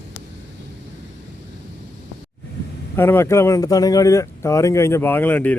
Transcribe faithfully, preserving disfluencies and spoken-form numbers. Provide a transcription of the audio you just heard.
അങ്ങനെ മക്കൾ, നമ്മൾ രണ്ടത്താണിങ്ങാടിയിൽ ടാറിങ് കഴിഞ്ഞ ഭാഗങ്ങൾ കണ്ടില്ലേ?